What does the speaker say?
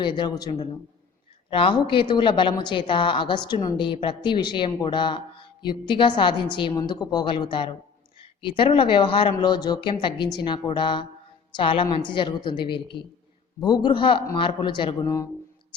ఎదురగుచుండును. రాహుకేతువుల బలము చేత ఆగస్టు నుండి ప్రతి విషయం కూడా యుక్తిగా సాధించి ముందుకు పోగలుగుతారు. ఇతరుల వ్యవహారంలో జోక్యం తగ్గించినా కూడా చాలా మంచి జరుగుతుంది వీరికి. భూగృహ మార్పులు జరుగును.